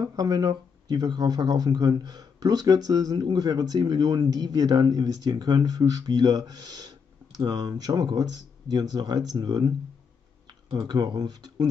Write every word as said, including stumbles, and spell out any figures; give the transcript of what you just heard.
Haben wir noch, die wir verkaufen können. Plus Götze sind ungefähr zehn Millionen, die wir dann investieren können für Spieler. Ähm, schauen wir kurz, die uns noch reizen würden. Äh, können wir auch